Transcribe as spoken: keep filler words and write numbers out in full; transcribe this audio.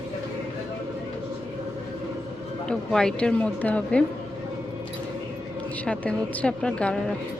এটা হোয়াইটের মধ্যে হবে, সাথে হচ্ছে আপনার গারারা।